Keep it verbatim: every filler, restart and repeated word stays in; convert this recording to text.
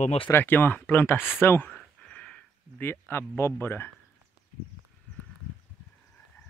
Vou mostrar aqui uma plantação de abóbora.